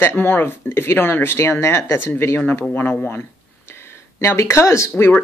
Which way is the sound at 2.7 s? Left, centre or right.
Centre.